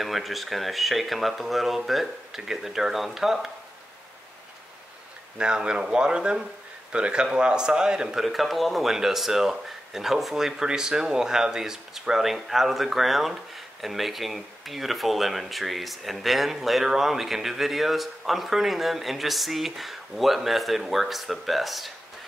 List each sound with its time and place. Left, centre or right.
0.0 s a man's voice: centre
5.4 s a man's voice: centre